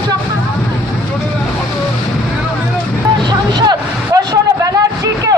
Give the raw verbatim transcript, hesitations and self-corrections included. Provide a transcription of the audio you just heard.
সাংসদ প্রসূন ব্যানার্জিকে।